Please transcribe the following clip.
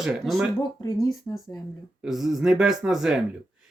Те, що Бог приніс на землю. З небес на землю.